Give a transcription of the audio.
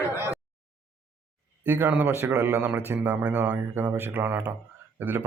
ഈ കാണുന്ന പശുക്കളെല്ലാം നമ്മൾ ചിന്താമണിയിൽ നിന്ന് വാങ്ങിക്കുന്ന പശുക്കളാണ് കേട്ടോ. ഇതിൽ.